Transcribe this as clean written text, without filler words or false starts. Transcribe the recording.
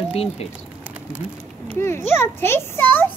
Bean paste. You taste so.